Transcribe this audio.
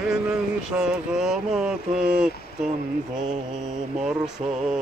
Менің жағама тыққан тұмарсың.